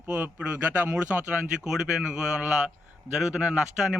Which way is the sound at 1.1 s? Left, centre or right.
Right.